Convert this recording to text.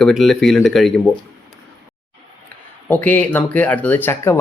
വീട്ടിലെ ഫീൽ ഉണ്ട് കഴിക്കുമ്പോൾ. ഓക്കെ, നമുക്ക് അടുത്തത് ചക്ക.